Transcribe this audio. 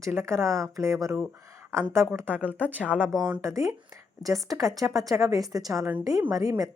జీలకర్ర ఫ్లేవరు అంతా కూడా తగులుతా చాలా బాగుంటుంది. జస్ట్ కచ్చా పచ్చగా వేస్తే చాలండి, మరీ.